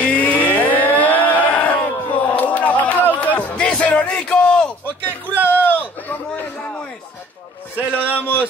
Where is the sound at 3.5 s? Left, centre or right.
Left.